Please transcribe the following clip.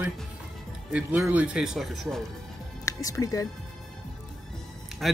It literally tastes like a strawberry. It's pretty good. I